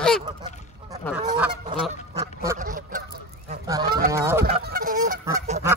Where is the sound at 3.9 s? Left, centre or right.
Right.